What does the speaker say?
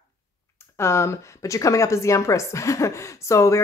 But you're coming up as the Empress. So